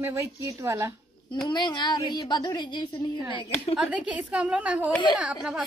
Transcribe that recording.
में वही कीट वाला नुमेंग और ये बदुड़ी जैसे नहीं लेगा। और देखिए इसको हम लोग ना हो में ना अपना भाषा।